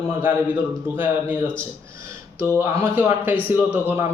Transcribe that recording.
গাড়ির ভিতর ঢুকায় নিয়ে যাচ্ছে। তো আমাকেও আটকাইছিল তখন।